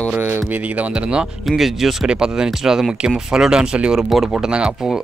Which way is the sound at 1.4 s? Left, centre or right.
Centre.